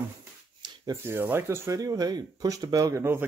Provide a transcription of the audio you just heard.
If you like this video, hey, push the bell, get notifications.